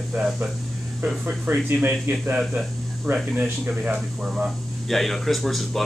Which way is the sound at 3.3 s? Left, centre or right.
Right.